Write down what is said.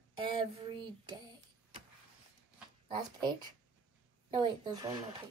Every day. Last page? No, wait, there's one more page.